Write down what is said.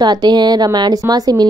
आते हैं रामायण से।